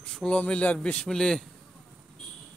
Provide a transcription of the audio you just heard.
16 মিলি আর 20 মিলি।